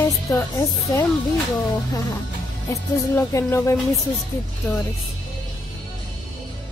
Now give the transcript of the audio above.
Esto es en vivo. Esto es lo que no ven mis suscriptores.